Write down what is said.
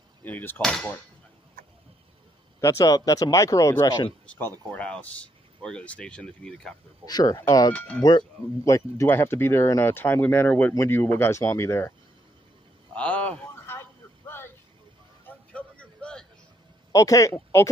You know, you just call the court. That's a microaggression. Just call the courthouse or go to the station if you need a copy of the report. Sure. Where, like, do I have to be there in a timely manner? When do you guys want me there? Okay.